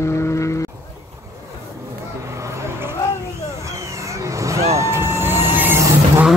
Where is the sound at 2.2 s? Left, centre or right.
Right.